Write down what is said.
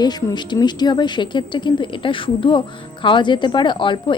বেশ মিষ্টি মিষ্টি হবে, সেক্ষেত্রে কিন্তু এটা শুধুও খাওয়া যেতে পারে অল্প।